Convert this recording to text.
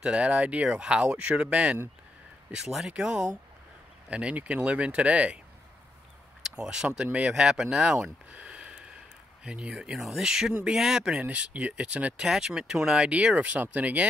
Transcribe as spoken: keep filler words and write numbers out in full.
To that idea of how it should have been. Just let it go, and then you can live in today. Or something may have happened now, and and you you know, this shouldn't be happening. This, you, it's an attachment to an idea of something again.